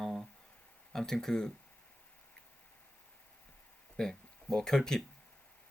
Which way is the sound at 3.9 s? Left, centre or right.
Centre.